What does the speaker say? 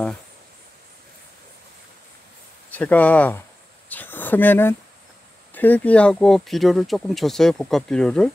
제가 처음에는 퇴비하고 비료를 조금 줬어요. 복합비료를.